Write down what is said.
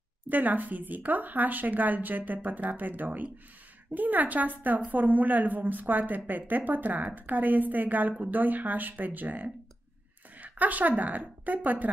De la fizică, H egal GT pătrat pe 2. Din această formulă îl vom scoate pe T pătrat, care este egal cu 2H pe G. Așadar, T pătrat